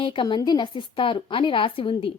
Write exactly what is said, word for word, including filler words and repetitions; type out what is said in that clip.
అనేక మంది నశిస్తారు అని రాసి ఉంది.